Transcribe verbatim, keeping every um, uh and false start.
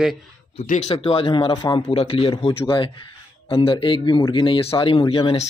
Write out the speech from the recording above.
तो देख सकते हो आज हमारा फार्म पूरा क्लियर हो चुका है, अंदर एक भी मुर्गी नहीं है, सारी मुर्गियां मैंने।